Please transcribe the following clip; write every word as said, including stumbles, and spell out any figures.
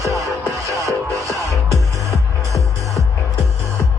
(no speech)